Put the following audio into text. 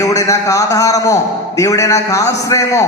దేవుడే నాకు ఆధారము, దేవుడే నాకు ఆశ్రయము.